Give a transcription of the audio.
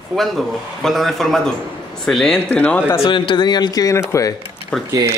Jugando con el formato. Excelente, ¿no? Está súper entretenido el que viene el jueves. Porque